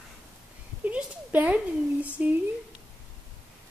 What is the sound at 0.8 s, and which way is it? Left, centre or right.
A woman's voice, centre.